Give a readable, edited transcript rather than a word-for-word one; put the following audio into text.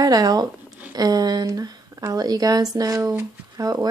It out, and I'll let you guys know how it works.